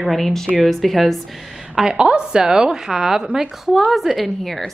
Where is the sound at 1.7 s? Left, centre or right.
Centre.